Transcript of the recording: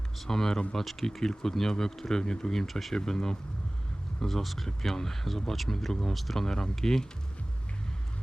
Same robaczki kilkudniowe, które w niedługim czasie będą zasklepione. Zobaczmy drugą stronę ramki.